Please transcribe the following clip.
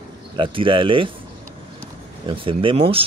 La tira de LED, encendemos.